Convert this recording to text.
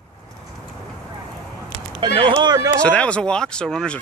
No harm, no harm. So that was a walk, so runners at